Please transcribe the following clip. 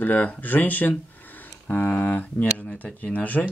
Для женщин. Нежные такие ножи.